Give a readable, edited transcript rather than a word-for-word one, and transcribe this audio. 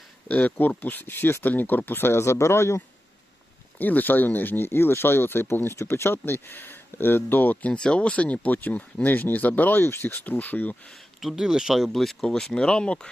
Корпус, всі остальні корпуса я забираю і лишаю нижній. І лишаю оцей повністю печатний до кінця осені, потім нижній забираю, всіх струшую. Туди лишаю близько 8 рамок.